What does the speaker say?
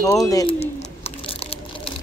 Hold it.